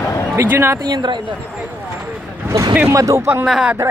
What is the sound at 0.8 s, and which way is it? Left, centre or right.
Speech, right.